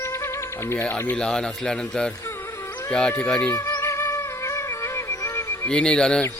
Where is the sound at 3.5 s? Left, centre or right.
Left.